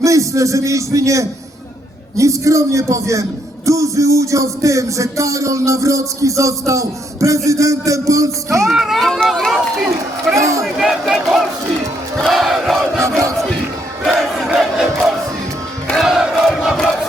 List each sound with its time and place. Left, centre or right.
0.0 s a man's voice: right
2.1 s music: right
8.7 s speech: centre
9.0 s run: centre
10.2 s speech: right
10.6 s speech: centre
12.2 s crowd: centre
14.2 s crowd: centre
16.0 s crowd: centre